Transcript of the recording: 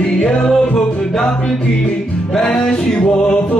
Yellow polka dot bikini that she wore.